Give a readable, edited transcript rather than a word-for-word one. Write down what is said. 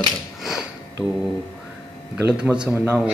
था। तो गलत मत समझना।